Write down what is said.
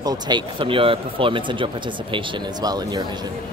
Take from your performance and your participation as well in Eurovision?